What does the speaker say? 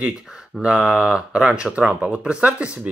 На ранчо Трампа. Вот представьте себе.